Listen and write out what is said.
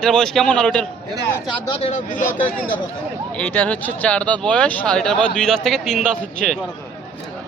এটার বয়স কেমন আর ওইটার? এটা 4 দাঁত, এটা 2 দাঁত থেকে 3 দাঁত। এইটার হচ্ছে 4 দাঁত বয়স, আর এটার বয়স 2 দাঁত থেকে 3 দাঁত হচ্ছে।